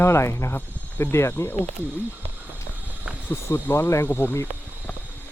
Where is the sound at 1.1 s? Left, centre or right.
Left.